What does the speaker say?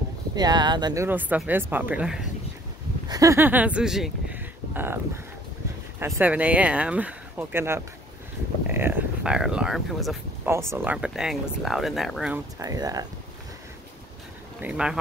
Yeah, the noodle stuff is popular. Sushi. At 7 a.m., woken up a fire alarm. It was a false alarm, but dang, it was loud in that room. I'll tell you that. Made my heart.